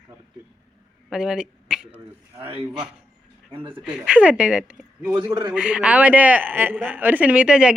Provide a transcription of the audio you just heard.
മതി മതി, സെറ്റായി സെറ്റായി. ആ മറ്റേ ഒരു സിനിമയത്തെ.